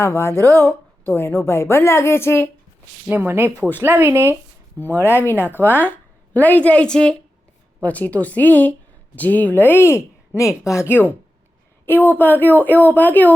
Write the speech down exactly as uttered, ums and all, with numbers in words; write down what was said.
આ વાંદરો તો એનો ભાઈબંધ લાગે છે ને મને ફોસલાવીને મરાવી નાખવા લઈ જાય છે. પછી તો સિંહ જીવ લઈને ભાગ્યો, એવો ભાગ્યો, એવો ભાગ્યો.